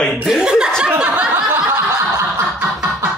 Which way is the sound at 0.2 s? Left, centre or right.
Centre.